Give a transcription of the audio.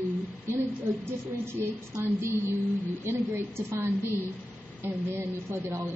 You differentiate to find du, you integrate to find v, and then you plug it all